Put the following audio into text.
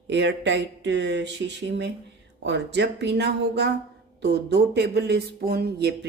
Air tight शीशी में, और जब पीना होगा तो 2 टेबल स्पून ये।